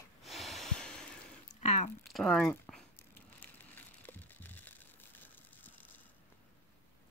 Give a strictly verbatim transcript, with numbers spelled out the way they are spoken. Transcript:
Ow. Sorry.